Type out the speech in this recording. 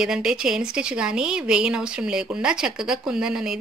లేదంటే chain stitch కానీ వేయనవసరం లేకుండా చక్కగా కుందన్ అనేది.